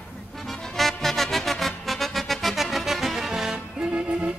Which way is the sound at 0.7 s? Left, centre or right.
Centre.